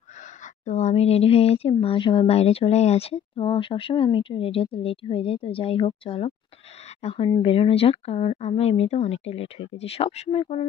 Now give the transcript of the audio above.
তো আমি রেডি হয়ে গেছি, মা সবাই বাইরে চলে গেছে। তো সবসময় আমি একটু রেডি হতে লেট হয়ে যাই। তো যাই হোক চলো এখন বেরোনো যাক, কারণ আমরা এমনিতেও অনেকটা লেট হয়ে গেছি। সবসময় কোনো।